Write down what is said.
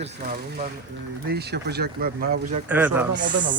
Abi bunlar ne iş yapacaklar, ne yapacaklar? Şu Evet abi. adam Adanalı.